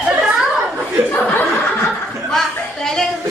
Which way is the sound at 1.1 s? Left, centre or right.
Left.